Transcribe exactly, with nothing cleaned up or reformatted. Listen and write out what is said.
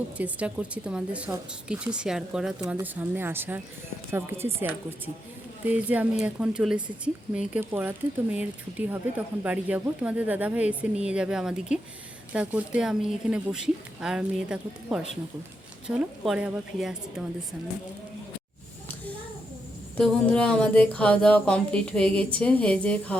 চেষ্টা করছি তোমাদের সব কিছু শেয়ার করা, তোমাদের সামনে আসার সব কিছু শেয়ার করছি। তো এই যে আমি এখন চলে এসেছি মেয়েকে পড়াতে। তো মেয়ের ছুটি হবে তখন বাড়ি যাব, তোমাদের দাদাভাই এসে নিয়ে যাবে আমাদেরকে। তা করতে আমি এখানে বসি আর মেয়ে তা করতে পড়াশোনা করব। চলো পরে আবার ফিরে আসছি তোমাদের সামনে। তো বন্ধুরা, আমাদের খাওয়া দাওয়া কমপ্লিট হয়ে গেছে। এই যে খাওয়া।